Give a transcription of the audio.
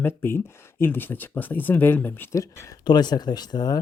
Mehmet Bey'in il dışına çıkmasına izin verilmemiştir. Dolayısıyla arkadaşlar,